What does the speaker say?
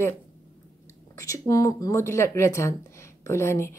Küçük modüller üreten, böyle hani.